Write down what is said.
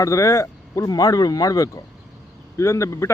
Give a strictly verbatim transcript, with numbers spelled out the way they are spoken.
ಮಾಡಿದ್ರೆ ಫುಲ್ ಮಾಡಿಬಿಡು ಮಾಡಬೇಕು. ಇದೊಂದು ಬಿಟ್ಟ.